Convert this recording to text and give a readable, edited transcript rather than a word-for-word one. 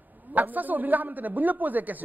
Ak façon bi nga xamante ne bu ñu la posé question.